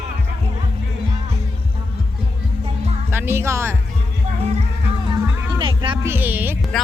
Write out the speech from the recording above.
ตอนนี้ก็ ที่ไหนครับพี่เอเรา